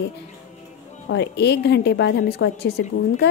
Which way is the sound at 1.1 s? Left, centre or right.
Left.